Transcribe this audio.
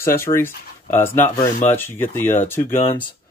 Accessories, it's not very much. You get the two guns.